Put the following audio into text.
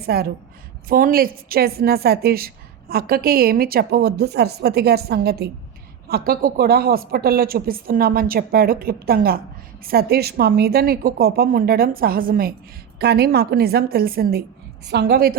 చేశారు. Phone lift చేసిన సతీష్, అక్కకి ఏమీ చెప్పవద్దు సరస్వతిగారి సంగతి. అక్కకు కూడా హాస్పిటల్లో చూపిస్తున్నామని చెప్పాడు క్లుప్తంగా. సతీష్, మా మీద నీకు కోపం ఉండడం సహజమే. కానీ మాకు నిజం తెలిసింది. సంఘవితో.